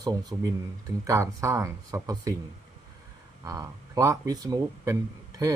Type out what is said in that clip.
ทรงสุบินถึงการสร้างสรรพสิ่ง พระวิษณุเป็นเท